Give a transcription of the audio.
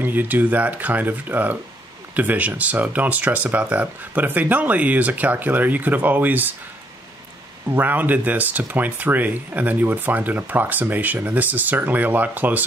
You do that kind of division. So don't stress about that. But if they don't let you use a calculator, you could have always rounded this to 0.3, and then you would find an approximation. And this is certainly a lot closer.